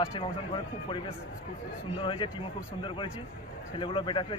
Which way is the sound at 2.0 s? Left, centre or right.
Left.